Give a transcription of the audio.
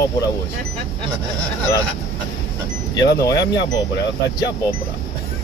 Abóbora hoje. E ela não é a minha abóbora, ela tá de abóbora.